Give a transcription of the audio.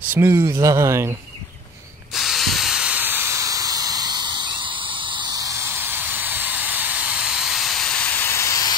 Smooth line.